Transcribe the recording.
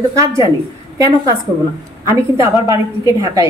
তো কাজ জানি, কেন কাজ করবো না? আমি কিন্তু আবার বাড়ির থেকে ঢাকায়।